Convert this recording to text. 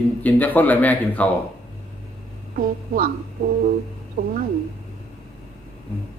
กินจักคนละแม่กินข้าว ผู้พ่วงผู้ถุงหนึ่ง อืม